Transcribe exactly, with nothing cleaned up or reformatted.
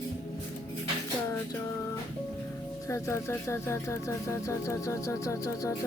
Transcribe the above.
짜자 짜자자자자자자자자자자자자자.